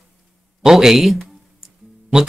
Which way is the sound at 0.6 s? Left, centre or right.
Centre.